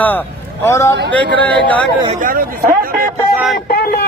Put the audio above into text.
और आप देख रहे हैं यहाँ के हजारों की संख्या में किसान।